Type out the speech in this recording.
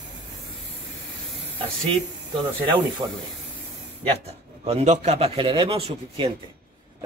Así todo será uniforme. Ya está. Con dos capas que le demos, suficiente.